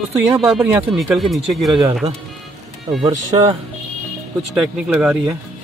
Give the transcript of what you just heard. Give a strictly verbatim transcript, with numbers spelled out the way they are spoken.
दोस्तों ये ना बार बार यहाँ से निकल के नीचे गिरा जा रहा था। वर्षा कुछ टेक्निक लगा रही है।